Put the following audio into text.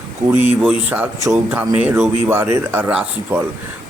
20 বৈশাখ 4 মে রবিবারের রাশিফল।